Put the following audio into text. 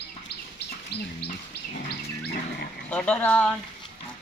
Sodoran.